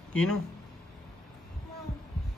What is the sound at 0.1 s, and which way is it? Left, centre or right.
Speech, centre.